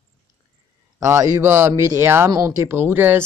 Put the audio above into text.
Über mit ihm und die Bruders.